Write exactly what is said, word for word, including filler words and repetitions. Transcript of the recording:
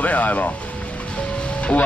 要爱无？有啊。